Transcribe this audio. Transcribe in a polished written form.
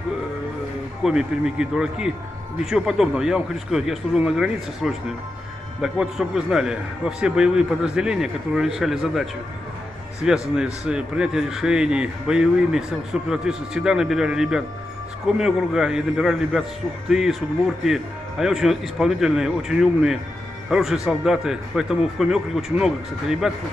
коми-пермяки дураки. Ничего подобного. Я вам хочу сказать, я служил на границе срочной. Так вот, чтобы вы знали, во все боевые подразделения, которые решали задачи, связанные с принятием решений, боевыми, суперответственностью, всегда набирали ребят с Коми округа и набирали ребят с Ухты, с Удмуртии. Они очень исполнительные, очень умные, хорошие солдаты. Поэтому в Коми округе очень много, кстати, ребят.